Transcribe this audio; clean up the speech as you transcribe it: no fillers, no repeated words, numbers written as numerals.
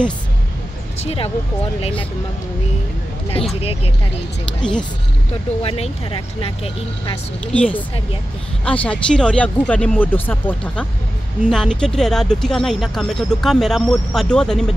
Chira gũkũ online andũ mamũĩ na njĩra ĩngĩ ĩtarĩ njega. Tondũ wana interact nake in person, nĩ mũndũ ũtariĩ atĩa? Aca, Chira ũrĩa nguga nĩ mũndũ supportaga, na nĩkĩo ndĩrera andũ tiganai na kamera, tondũ kamera andũ othe nĩ.